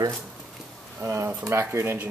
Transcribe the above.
From Accurate Engineering.